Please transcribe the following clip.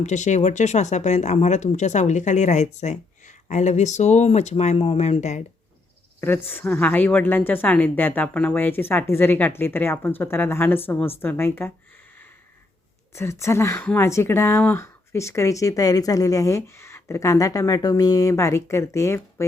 आमच्या शेवटच्या श्वासापर्यंत आम्हाला तुमच्या सावलीखाली राहायचं आहे. I love you so much, my mom and dad. खरंच आई वडिलांच्या सानिध्यात आपण वयाची 60 जरी गाठली तरी आपण स्वतःला लहानच समजतो, नाही का? तर चला, माझीकडं फिश करीची तयारी झालेली आहे. तर कांदा टमॅटो मी बारीक करते.